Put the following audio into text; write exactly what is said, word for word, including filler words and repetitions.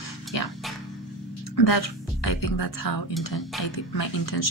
Yeah, that I think that's how intern I think my internship.